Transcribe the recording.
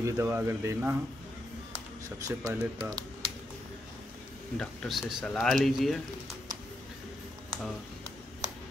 भी दवा अगर देना हो सबसे पहले तो आप डॉक्टर से सलाह लीजिए और।